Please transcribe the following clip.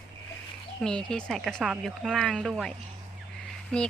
มีที่ใส่กระสอบอยู่ข้างล่างด้วย นี่